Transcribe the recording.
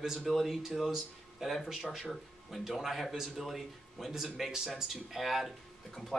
Visibility to that infrastructure? When don't I have visibility? When does it make sense to add the complexity?